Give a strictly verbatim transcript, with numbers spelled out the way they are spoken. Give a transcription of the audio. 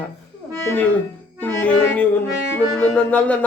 ನೀವು ನೀವು ನೀವು ನನ್ನ.